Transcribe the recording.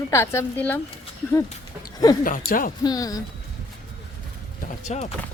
Touch up দিলাম। Touch up? Touch up.